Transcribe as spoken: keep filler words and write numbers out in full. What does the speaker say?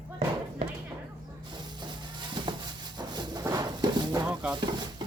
หมูเฮาก็